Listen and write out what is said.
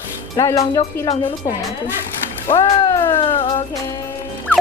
เราลองยกที่ลองยกลูกโป่งน้ำสิว้าวโอเค